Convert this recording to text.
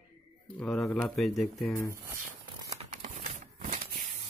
और अगला पेज देखते हैं।